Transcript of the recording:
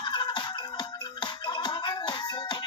(no speech)